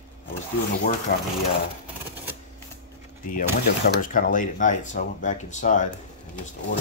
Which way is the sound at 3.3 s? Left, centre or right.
Left.